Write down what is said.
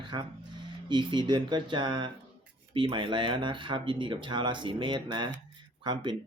ครับ อีก 4 เดือนก็จะ ปีใหม่แล้วนะครับ ยินดีกับชาวราศีเมษนะ ความเปลี่ยน